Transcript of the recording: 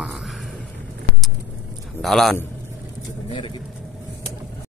Andalan.